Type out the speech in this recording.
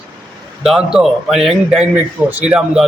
దాంతో మన young dynamic Sriram గారు.